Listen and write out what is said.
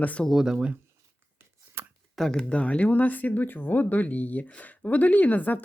Насолодами. Так, далі у нас ідуть водолії. Водолії на завтра.